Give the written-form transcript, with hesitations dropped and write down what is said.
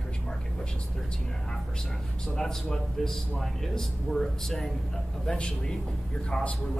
Anchorage market, which is 13.5%. So that's what this line is. We're saying eventually your costs were